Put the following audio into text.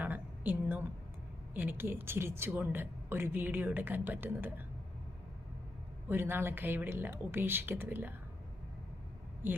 ഇന്നും എനിക്ക് ചിരിച്ചുകൊണ്ട് ഒരു വീഡിയോ എടുക്കാൻ പറ്റുന്നത്. ഒരു നാളും കൈവിടില്ല, ഉപേക്ഷിക്കത്തുമില്ല. ഈ.